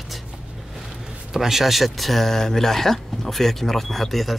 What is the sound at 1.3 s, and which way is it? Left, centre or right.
Speech, centre.